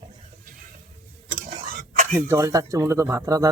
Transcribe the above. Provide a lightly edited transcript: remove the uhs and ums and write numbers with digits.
জলটা হচ্ছে মূলত ভাত রাঁধা।